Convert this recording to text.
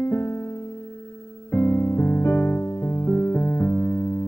(no speech)